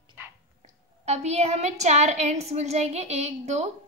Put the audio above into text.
अब ये हमें 4 एंड्स मिल जाएंगे, 1 2।